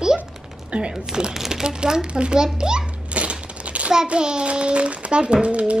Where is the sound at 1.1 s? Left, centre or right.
Right.